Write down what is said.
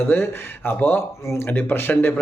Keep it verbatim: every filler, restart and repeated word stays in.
അപ്പോൾ ഡിപ്രഷൻ.